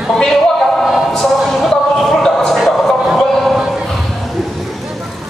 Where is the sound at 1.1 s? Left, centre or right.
Centre.